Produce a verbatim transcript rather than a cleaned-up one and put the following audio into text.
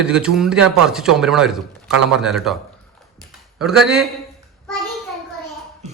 ചുണ്ട് ഞാൻ പറിച്ച് ചോമ്പരമണ വരുത്തും, കള്ളം പറഞ്ഞാൽ കേട്ടോ. എവിടുക്കാ?